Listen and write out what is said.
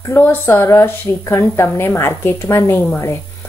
આટલો સરસ શ્રીખંડ તમને માર્કેટમાં નહીં મળે.